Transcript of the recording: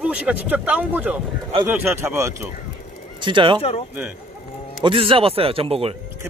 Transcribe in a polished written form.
씨가 직접 따온 거죠? 아, 그럼 제가 잡아왔죠. 진짜요? 진짜로? 네. 어디서 잡았어요, 전복을?